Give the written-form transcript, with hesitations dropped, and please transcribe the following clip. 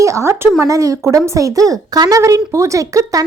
ஆற்று மணலில் குடம் செய்து கணவரின் பூஜைக்கு.